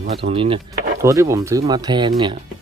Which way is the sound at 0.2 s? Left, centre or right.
Centre.